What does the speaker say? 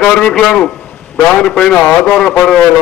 కార్మికులను దానిపైన ఆధారపడే వాళ్ళ.